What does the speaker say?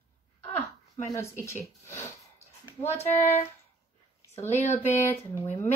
Ah, my nose itchy. Water, just a little bit, and we